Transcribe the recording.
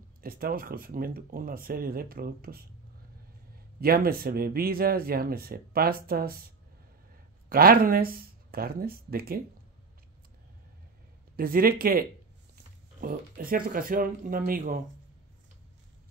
Estamos consumiendo una serie de productos, llámese bebidas, llámese pastas, carnes. ¿Carnes? ¿De qué? Les diré que en cierta ocasión un amigo